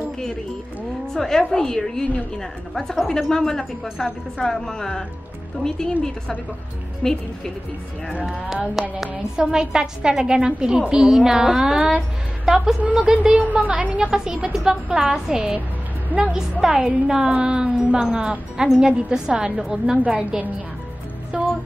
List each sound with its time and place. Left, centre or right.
1.1 s a woman's voice: centre
7.0 s speech: centre
8.8 s a woman's voice: centre
9.4 s a woman's voice: centre
12.8 s a woman's voice: right
14.0 s a woman's voice: centre
16.1 s a woman's voice: right
16.6 s a woman's voice: centre
21.3 s music: centre